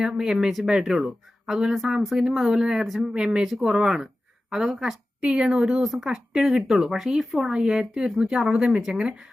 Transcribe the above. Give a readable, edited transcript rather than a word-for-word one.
mAh battery ഉള്ളൂ. അതുപോലെ സാംസങ്ങിനും അതുപോലെ ഏകദേശം mAh കുറവാണ്. അതൊക്കെ കഷ്ടിയാണ്, ഒരു ദിവസം കഷ്ടിയാണ് കിട്ടുള്ളൂ. പക്ഷേ ഈ ഫോൺ 5160 mAh, അങ്ങനെ.